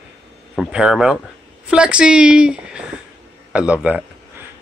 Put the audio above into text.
From Paramount. Flexi! I love that.